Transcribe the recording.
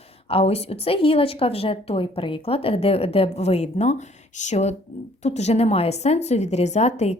А ось оце гілочка вже той приклад, де видно, що тут вже немає сенсу відрізати.